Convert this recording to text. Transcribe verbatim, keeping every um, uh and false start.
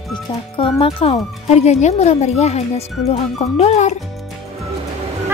Ketika ke Makau. Harganya murah meriah, hanya sepuluh Hong Kong dolar.